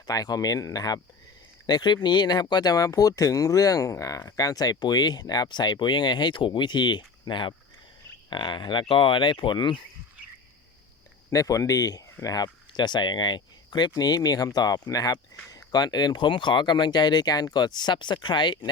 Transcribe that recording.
ใต้คอมเมนต์นะครับ ในคลิปนี้นะครับก็จะมาพูดถึงเรื่องการใส่ปุ๋ยนะครับ ใส่ปุ๋ยยังไงให้ถูกวิธีนะครับ แล้วก็ได้ผลดีนะครับ จะใส่ยังไง คลิปนี้มีคำตอบนะครับ ก่อนอื่นผมขอกำลังใจโดยการกด Subscribe.